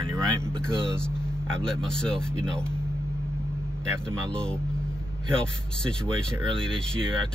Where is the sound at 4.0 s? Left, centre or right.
Centre.